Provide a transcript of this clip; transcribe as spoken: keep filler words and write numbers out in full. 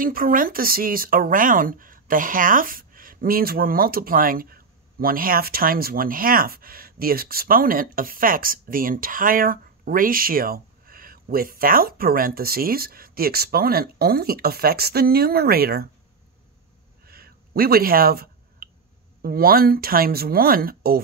Parentheses around the half means we're multiplying one half times one half. The exponent affects the entire ratio. Without parentheses, the exponent only affects the numerator. We would have one times one over.